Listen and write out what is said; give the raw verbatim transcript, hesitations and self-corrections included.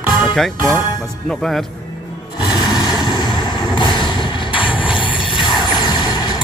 Okay, well, that's not bad.